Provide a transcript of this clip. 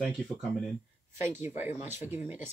Thank you for coming in. Thank you very much for giving me this.